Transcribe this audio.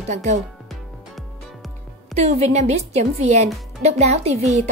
Toàn cầu. Từ vietnambiz.vn, Độc đáo TV.